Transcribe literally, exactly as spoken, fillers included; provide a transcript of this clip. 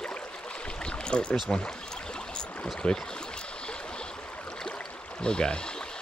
Oh, there's one. That's quick. Little guy.